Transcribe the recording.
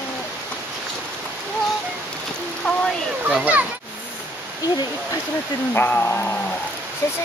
かわいい。かわいい。家でいっぱい育てるんですよ。